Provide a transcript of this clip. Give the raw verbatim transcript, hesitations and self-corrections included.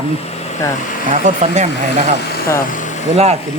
ค่ะ หาคนฟันแม่นให้นะครับ ค่ะ เวลาขึ้น